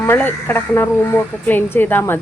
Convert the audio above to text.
നമ്മൾ കിടക്കുന്ന റൂമും ഒക്കെ ക്ലീൻ ചെയ്താൽ മതി.